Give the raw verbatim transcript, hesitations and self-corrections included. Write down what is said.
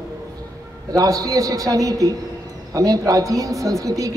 राष्ट्रीय शिक्षा नीति हमें प्राचीन संस्कृति।